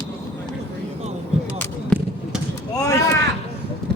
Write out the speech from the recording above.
Ой!